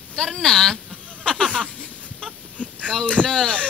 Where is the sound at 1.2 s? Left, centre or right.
Left.